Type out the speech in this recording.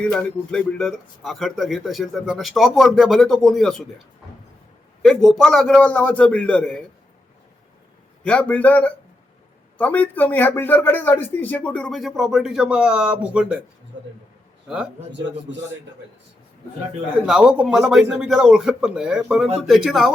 आणि कुठलाही बिल्डर आखडता घेत असेल तर त्यांना स्टॉप वर्क द्या, भले तो कोणी असू द्या. एक गोपाल अग्रवाल नावाचा बिल्डर आहे. ह्या बिल्डर कमीत कमी ह्या बिल्डरकडे 250-300 कोटी रुपयाचे प्रॉपर्टीच्या भूखंड आहेत. हा? ते नावं मला माहित नाही, मी त्याला ओळखत पण नाही, परंतु त्याची नावं.